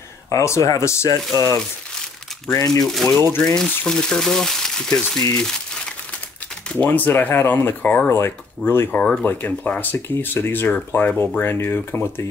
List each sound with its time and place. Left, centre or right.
0.3 s speech: left
2.5 s speech: left
3.0 s speech: left
3.5 s speech: centre
6.9 s speech: left
8.1 s speech: left
8.9 s speech: centre
9.2 s speech: left